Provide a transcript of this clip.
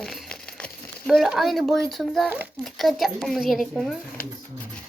Böyle aynı boyutunda dikkat yapmamız gerek bunu.